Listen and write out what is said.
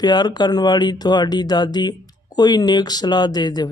پیار کرن والی تہاڈی دادی کوئی نیک صلاح دے دیوے۔